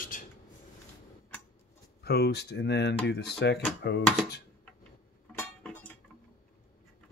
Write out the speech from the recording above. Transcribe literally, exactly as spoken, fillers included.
Post and then do the second post.